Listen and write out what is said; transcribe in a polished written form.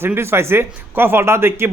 Percentage পাইছে, কপালটা দেখে।